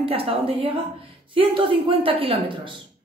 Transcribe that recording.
¿Hasta dónde llega? 150 kilómetros.